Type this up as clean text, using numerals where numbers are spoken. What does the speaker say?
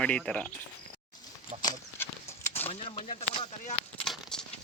ನೋಡಿ ಈ ಥರ.